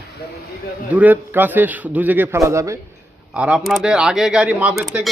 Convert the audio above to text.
দূরের কাছে দু জায়গায় ফেলা যাবে। আর আপনাদের আগের গাড়ি মাপের থেকে।